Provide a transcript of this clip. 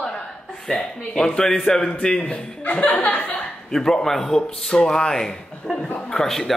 Set. On 2017, you brought my hope so high. Crush it down.